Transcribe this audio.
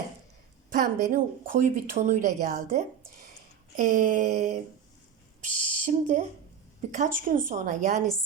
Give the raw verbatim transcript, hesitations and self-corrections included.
Pembenin koyu bir tonuyla geldi. Ee, şimdi birkaç gün sonra, yani.